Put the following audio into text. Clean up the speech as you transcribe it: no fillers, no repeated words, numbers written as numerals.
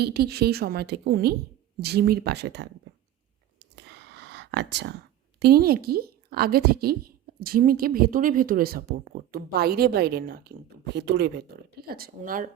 ঠিক সেই সময় থেকে উনি ঝিমির পাশে থাকবে। আচ্ছা, তিনি নাকি আগে থেকেই ঝিমিকে ভেতরে ভেতরে সাপোর্ট করতো, বাইরে বাইরে না কিন্তু ভেতরে ভেতরে, ঠিক আছে। ওনার।